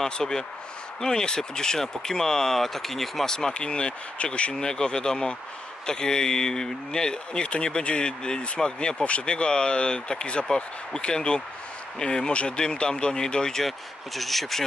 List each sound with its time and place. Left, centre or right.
0.0 s speech: centre
3.3 s speech: left
4.6 s speech: centre